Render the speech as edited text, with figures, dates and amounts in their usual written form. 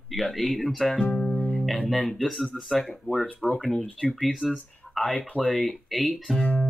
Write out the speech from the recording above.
You got 8 and 10, and then this is the second where it's broken into two pieces. I play 8.